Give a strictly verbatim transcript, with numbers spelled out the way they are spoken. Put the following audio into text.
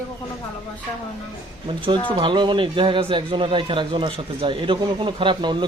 কখনো ভালোবাসা হয় না। মানে চরিত্র ভালো, মানে দেখা গেছে একজনের রাইখে আর একজনের সাথে যায়, এরকম কোনো খারাপ না অন্য।